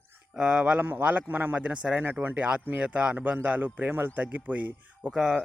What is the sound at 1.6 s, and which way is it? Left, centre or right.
Speech, centre.